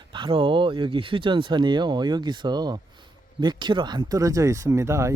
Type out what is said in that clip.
바로 여기 휴전선이요. 여기서 몇 킬로 안 떨어져 있습니다.